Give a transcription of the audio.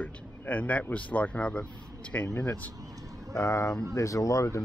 And that was like another 10 minutes. There's a lot of